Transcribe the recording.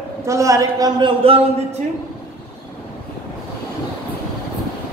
চলো আরেকটা আমরা উদাহরণ দিচ্ছি।